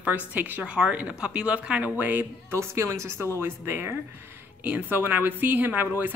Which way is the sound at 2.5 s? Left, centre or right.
Right.